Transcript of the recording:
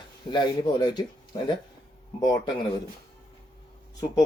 Line പോലെ ആയിട്ട് അതിന്റെ ബോട്ടം ഇങ്ങനെ വരും. സൂപ്പർ.